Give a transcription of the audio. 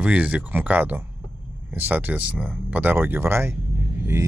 Выезде к МКАДу и, соответственно, по дороге в рай. И